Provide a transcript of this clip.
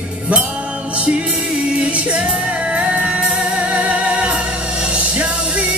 放弃一切。想你。